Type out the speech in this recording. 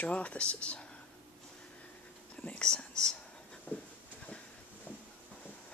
Offices. If it makes sense.